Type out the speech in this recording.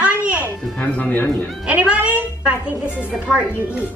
Onion. Depends on the onion. Anybody? I think this is the part you eat.